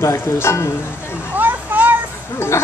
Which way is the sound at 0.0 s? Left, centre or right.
Left.